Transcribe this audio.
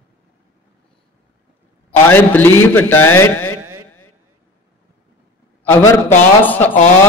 I believe that our past are.